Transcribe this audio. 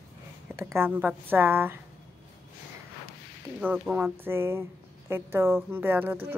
এটা কান বাচ্চা কি করে ঘুমাচ্ছে। এই তো বিড়াল দুটো।